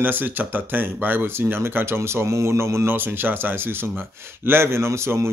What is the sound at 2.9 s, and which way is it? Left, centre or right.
A man's voice, right.